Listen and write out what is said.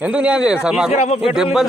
ఎందుకు న్యాయం చేయరు సార్ మాకు? ఈ దెబ్బలు.